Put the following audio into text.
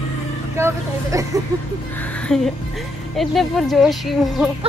क्या बताएं? इतने पुरजोश क्यों हो?